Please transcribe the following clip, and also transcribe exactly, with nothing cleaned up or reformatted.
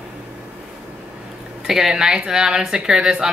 To get it nice, and then I'm gonna secure this on